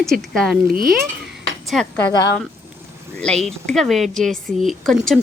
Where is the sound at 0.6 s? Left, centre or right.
Right.